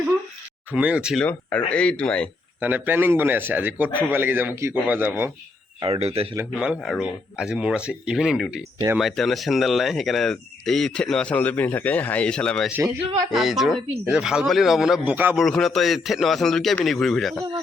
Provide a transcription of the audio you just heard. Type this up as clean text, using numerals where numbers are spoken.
ঘুমেই উঠিলোঁ আৰু এই তোমাই তাৰমানে প্লেনিং বনাই আছে আজি ক'ত ফুৰিব লাগি যাব, কি কৰিব যাব। আৰু দেউতাই এইফালে সোমাল আৰু আজি মোৰ আছে ইভিনিং ডিউটি। সেয়া মাই তাৰমানে চেণ্ডেল নাই, সেইকাৰণে এই ঠেট নোহোৱা চেণ্ডেলযোৰ পিন্ধি থাকে, হাঁহি চালা পাইছে। এইযোৰ ভাল পালি নহ'ব নহয়, বোকা বৰষুণত তই ঠেট নোহোৱা চেণ্ডেলযোৰ কিয় পিন্ধি ঘূৰি ঘূৰি থাকা?